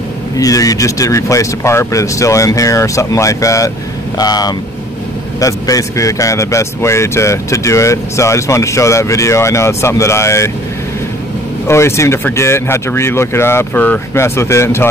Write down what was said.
Either you just did replace the part, but it's still in here or something like that. That's basically kind of the best way to do it. So I just wanted to show that video. I know it's something that I always seem to forget and have to re-look it up or mess with it until